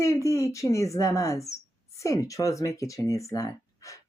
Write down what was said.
Sevdiği için izlemez, seni çözmek için izler.